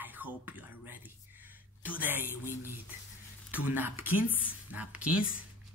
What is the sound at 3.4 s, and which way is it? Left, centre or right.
Speech, centre.